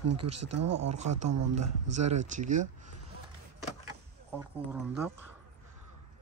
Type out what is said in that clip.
Ko'rsataman, orqa tomonda zaryadchigi, orqa o'rindiq.